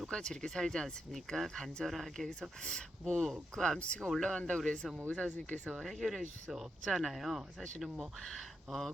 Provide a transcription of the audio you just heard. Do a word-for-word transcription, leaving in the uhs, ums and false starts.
똑같이 이렇게 살지 않습니까? 간절하게. 그래서 뭐 그 암수치가 올라간다 그래서 뭐 의사 선생님께서 해결해 줄 수 없잖아요. 사실은 뭐 어.